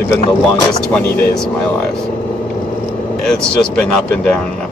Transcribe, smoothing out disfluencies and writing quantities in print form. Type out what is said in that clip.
Been the longest 20 days of my life. It's just been up and down and up.